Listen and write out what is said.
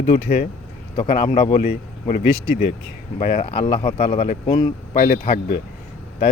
উঠে তখন আমরা বলি বৃষ্টি দেখ ভাই, আল্লাহ তাআলা তাহলে কোন পাইলে থাকবে। তাই।